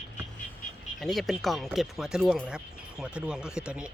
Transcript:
อันนี้จะเป็นกล่องเก็บหัวทะลวงนะครับ หัวทะลวงก็คือตัวนี้